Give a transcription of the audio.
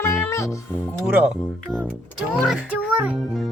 കൂറോ? ചോറ് ചോറ്.